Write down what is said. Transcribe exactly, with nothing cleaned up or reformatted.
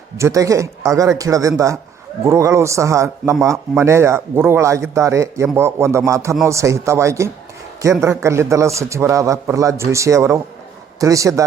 ಜೊತೆಗೆ ಅಗರಖೇಡದಿಂದ ಗುರುಗಳು ಸಹ ನಮ್ಮ ಮನೆಯ ಗುರುಗಳಾಗಿದ್ದಾರೆ ಎಂಬ ಒಂದು ಮಾತನ್ನು ಸಹಿತವಾಗಿ ಕೇಂದ್ರ ಕಲ್ಲಿದ್ದಲ ಸಚಿವರಾದ ಪ್ರಹ್ಲಾದ್ ಜೋಶಿ ಅವರು ತಿಳಿಸಿದ್ದಾರೆ.